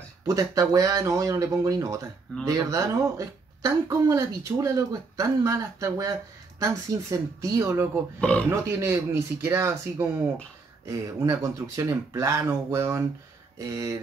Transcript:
Puta, esta weá, no, yo no le pongo ni nota. No, de verdad, no. Es tan como la pichula, loco. Es tan mala esta weá. Tan sin sentido, loco. No tiene ni siquiera así como una construcción en plano, weón.